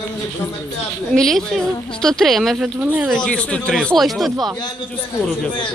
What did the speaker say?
Міліцію? 103, ми вже дзвонили. Яких 103? Ой, 102.